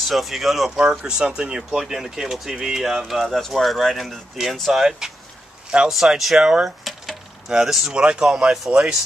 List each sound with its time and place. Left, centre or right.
0.0 s speech: centre
0.7 s speech: centre
5.9 s speech: centre
6.8 s coin: centre
7.4 s speech: centre
7.9 s speech: centre